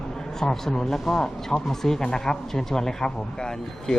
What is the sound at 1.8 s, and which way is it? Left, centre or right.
A man's voice, centre.